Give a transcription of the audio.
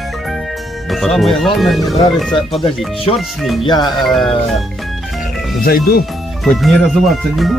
Вот Самое главное, мне нравится. Подожди, черт с ним, я зайду, хоть не разуваться не буду.